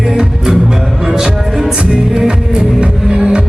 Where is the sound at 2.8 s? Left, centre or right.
Right.